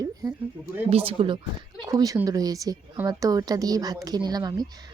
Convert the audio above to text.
বীজগুলো খুবই সুন্দর হয়েছে। আমার তো ওটা দিয়েই ভাত খেয়ে নিলাম আমি।